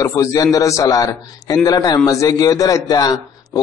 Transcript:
fuaindóre solar. Héndilla thaimor mazé giyé dé raitta.